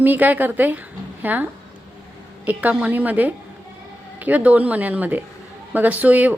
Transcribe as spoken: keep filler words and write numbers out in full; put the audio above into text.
मी काय करते, ह्या एका मणीमध्ये किंवा दोन मण्यांमध्ये बघा सुई.